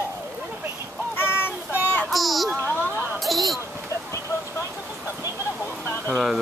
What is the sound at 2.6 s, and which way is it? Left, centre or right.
Speech, left.